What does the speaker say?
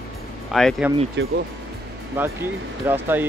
आए थे हम नीचे को। बाकी रास्ता ये।